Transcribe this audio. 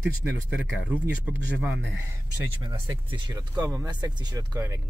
Elektryczne lusterka również podgrzewane. Przejdźmy na sekcję środkową. Na sekcji środkowej, jak